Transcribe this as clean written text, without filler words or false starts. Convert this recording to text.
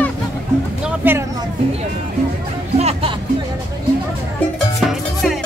No, pero no.